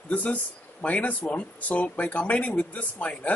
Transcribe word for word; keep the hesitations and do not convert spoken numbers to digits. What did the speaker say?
This is minus one. So by combining with this minus,